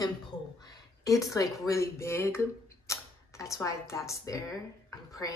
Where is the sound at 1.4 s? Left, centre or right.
Centre.